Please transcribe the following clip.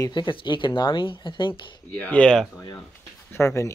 I think it's Econami, I think. Yeah. Yeah. So, yeah. Sort of an